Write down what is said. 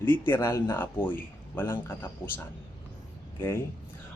Literal na apoy, walang katapusan. Okay?